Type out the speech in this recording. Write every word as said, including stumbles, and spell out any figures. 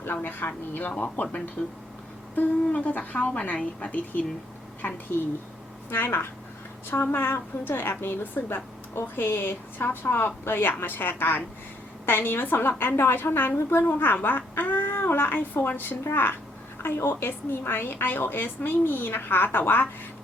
เราในคลาสนี้เราก็กดบันทึก ตึ้งมันก็จะเข้ามาในปฏิทินทันที ง่ายปะ ชอบมากเพิ่งเจอแอปนี้รู้สึกแบบโอเค ชอบชอบเลยอยากมาแชร์กัน แต่อันนี้มันสำหรับ Android เท่านั้นเพื่อนๆคงถามว่า อ้าว แล้ว iPhone ฉันล่ะ iOS มีไหม iOS ไม่มีนะคะ แต่ว่า